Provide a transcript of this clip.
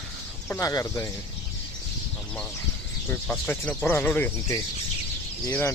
అప్పుడు నాకు అర్థమైంది, అమ్మ ఫస్ట్ వచ్చిన పొరాలు కూడా అంతే. ఏదంటే.